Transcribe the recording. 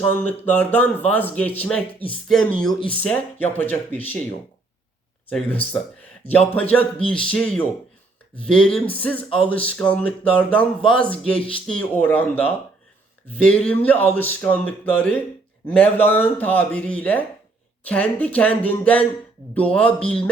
Alışkanlıklardan vazgeçmek istemiyor ise yapacak bir şey yok. Sevgili dostlar, yapacak bir şey yok. Verimsiz alışkanlıklardan vazgeçtiği oranda verimli alışkanlıkları Mevlana'nın tabiriyle kendi kendinden doğabilme.